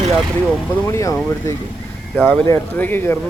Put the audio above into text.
രാത്രി 9 മണിയാകുമ്പോഴത്തേക്കും രാവിലെ 8:30-ക്ക് കയറുന്ന.